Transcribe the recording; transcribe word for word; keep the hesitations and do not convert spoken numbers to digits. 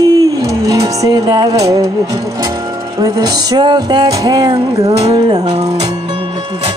Deep sea diver with a stroke that can go long.